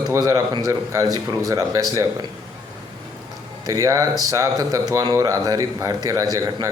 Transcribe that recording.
तत्व जर आपण जर काळजीपूर्वक जर अभ्यासले आपण, तर या सात तत्वांवर आधारित भारतीय राज्यघटना.